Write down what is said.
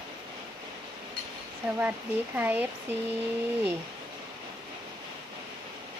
สวัสดีค่ะ FC.